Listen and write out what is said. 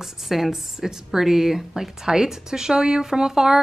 Since it's pretty like tight to show you from afar.